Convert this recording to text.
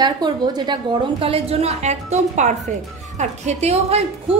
করব, যেটা গরমকালের জন্য একদম পারফেক্ট আর খেতেও হয় খুব।